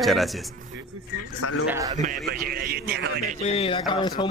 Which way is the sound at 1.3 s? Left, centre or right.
Left.